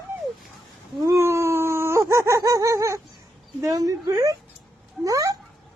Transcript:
Ooh. Dami bird? Na?